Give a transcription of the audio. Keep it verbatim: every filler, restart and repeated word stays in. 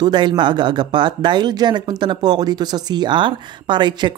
two dahil maaga-aga pa. At dahil dyan, nagpunta na po ako dito sa C R para i-check.